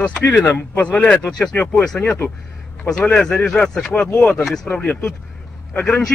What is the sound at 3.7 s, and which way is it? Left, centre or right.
Speech, centre.